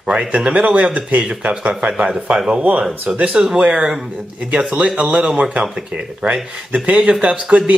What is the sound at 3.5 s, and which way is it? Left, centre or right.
Speech, centre.